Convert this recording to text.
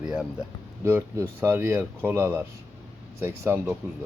Hem de. Dörtlü Sarıyer kolalar 89 lira.